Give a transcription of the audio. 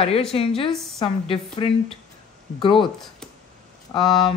Career changes, some different growth.